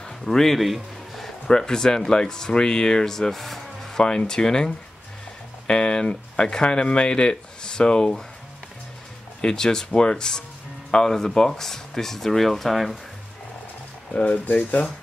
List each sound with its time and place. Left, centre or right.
0.2 s a sound: centre
1.5 s speech: centre
9.4 s speech: centre
14.1 s speech: left